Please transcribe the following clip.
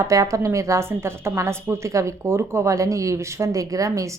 ఆ పేపర్ని మీరు రాసిన తర్వాత మనస్ఫూర్తిగా అవి కోరుకోవాలని ఈ విశ్వం దగ్గర మీ